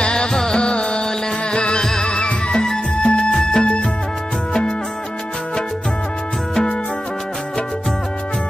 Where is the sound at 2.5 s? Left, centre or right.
Left.